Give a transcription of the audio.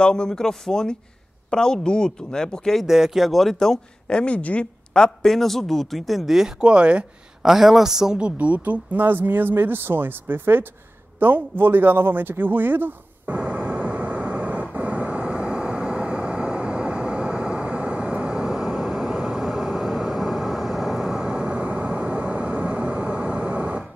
O meu microfone para o duto, né? Porque a ideia aqui agora então é medir apenas o duto, entender qual é a relação do duto nas minhas medições, perfeito? Então vou ligar novamente aqui o ruído.